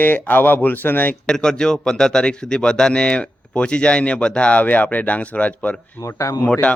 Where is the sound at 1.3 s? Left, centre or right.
Centre.